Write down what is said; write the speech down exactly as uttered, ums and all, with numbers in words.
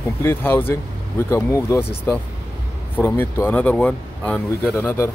Complete housing, we can move those stuff from it to another one, and we get another.